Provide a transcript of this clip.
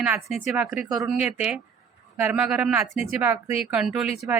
नाचणीची भाकरी करून घेते. गरमागरम नाचणीची भाकरी, कंटोलीची भाजी.